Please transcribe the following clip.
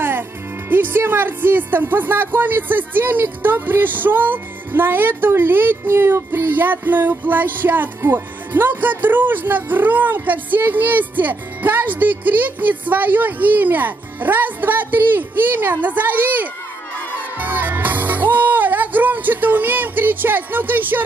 И всем артистам познакомиться с теми, кто пришел на эту летнюю приятную площадку. Ну-ка дружно, громко, все вместе. Каждый крикнет свое имя. Раз, два, три. Имя назови. Ой, а громче-то умеем кричать. Ну-ка еще.